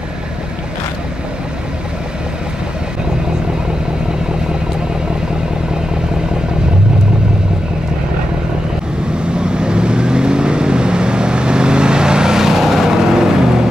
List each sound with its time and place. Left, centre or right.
9.2 s vehicle: right; by 12.9 s centre
13.1 s vehicle: right